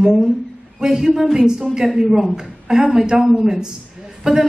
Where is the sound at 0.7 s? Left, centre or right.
Centre.